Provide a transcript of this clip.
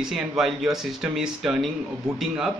PC and while your system is turning or booting up,